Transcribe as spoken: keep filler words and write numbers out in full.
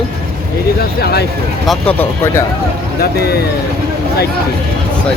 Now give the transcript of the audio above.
এটি যাচ্ছে আড়াইশো। দাঁত কত, কয়টা? যাতে চারটি।